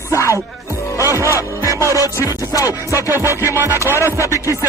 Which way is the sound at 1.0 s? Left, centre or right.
Right.